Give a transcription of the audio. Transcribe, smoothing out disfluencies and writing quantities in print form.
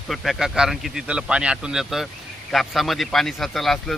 फेका, कारण की तिथलं पाणी आटून जातं. कापसामध्ये पाणी साचलं असलं.